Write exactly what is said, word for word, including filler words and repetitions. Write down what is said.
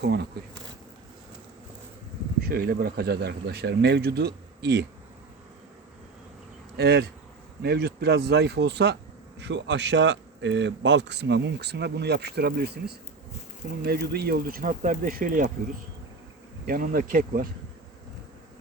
Kovana koy. Şöyle bırakacağız arkadaşlar. Mevcudu iyi. Eğer mevcut biraz zayıf olsa şu aşağı e, bal kısmına, mum kısmına bunu yapıştırabilirsiniz. Bunun mevcudu iyi olduğu için hatta bir de şöyle yapıyoruz. Yanında kek var.